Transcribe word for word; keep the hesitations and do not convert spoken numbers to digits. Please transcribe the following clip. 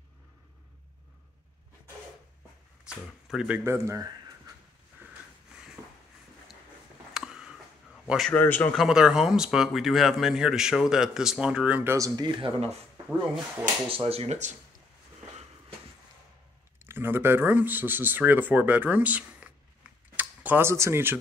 It's a pretty big bed in there. Washer dryers don't come with our homes, but we do have them in here to show that this laundry room does indeed have enough room for full-size units. Another bedroom. So this is three of the four bedrooms. Closets in each of